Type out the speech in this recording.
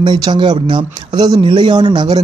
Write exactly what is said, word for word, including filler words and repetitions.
நிர்ணயிச்சாங்க அப்படின்னா, அதாவது நிலையான நகர.